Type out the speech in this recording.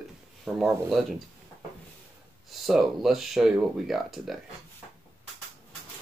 For Marble Legends. So let's show you what we got today.